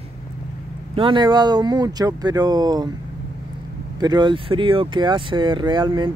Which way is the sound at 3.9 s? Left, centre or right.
Centre.